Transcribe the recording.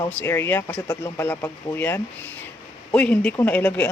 House area kasi tatlong palapag po yan. Uy, hindi ko na ilagay.